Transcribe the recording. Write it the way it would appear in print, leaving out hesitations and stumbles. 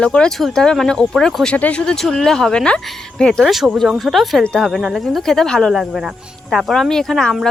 করে ছুলতে হবে, মানে ওপরের খোসাটাই শুধু ছুললে হবে না, ভেতরে সবুজ অংশটাও ফেলতে হবে, নাহলে কিন্তু খেতে ভালো লাগবে না। তারপর আমি এখানে আমড়া।